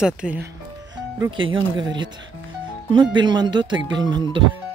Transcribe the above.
Руки, и он говорит, ну, Бельмондо так Бельмондо.